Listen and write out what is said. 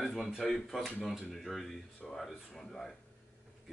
I just want to tell you. Plus, we're going to New Jersey, so I just want to like.